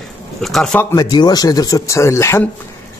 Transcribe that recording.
القرفه ما ديروهاش الا درتو اللحم.